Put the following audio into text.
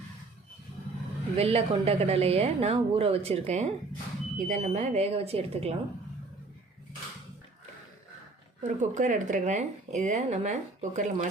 வெள்ளை கொண்ட கடலையை நான் ஊற வச்சுருக்கேன். இதை நம்ம வேக வச்சு எடுத்துக்கலாம். ஒரு குக்கர் எடுத்துருக்கிறேன். இதை நம்ம குக்கரில்.